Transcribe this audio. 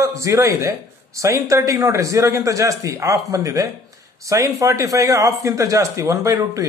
0 ಇದೆ. ಸೈನ್ 30 ನೋಡ್ರಿ, 0ಗಿಂತ ಜಾಸ್ತಿ ಹಾಫ್ ಬಂದಿದೆ. ಸೈನ್ 45ಗೆ ಹಾಫ್ಗಿಂತ ಜಾಸ್ತಿ 1/√2.